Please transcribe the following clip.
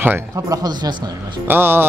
はい。カプラ外しやすくなりました。あ。